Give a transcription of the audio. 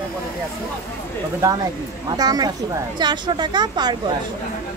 Quality আছে, তবে দাম একই, মাত্র দাম একই, 400 টাকা। 400 টাকা পার গজ।